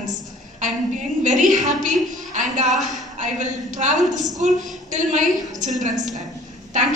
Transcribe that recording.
I am being very happy and I will travel the school till my children's life. Thank.